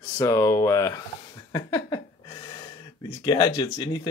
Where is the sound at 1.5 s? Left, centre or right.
Centre.